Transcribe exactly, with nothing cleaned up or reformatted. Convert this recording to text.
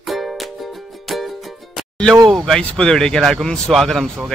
Hello guys, പുതിയ വീഡിയോയ്ക്ക് എല്ലാവർക്കും സ്വാഗതം. സോ.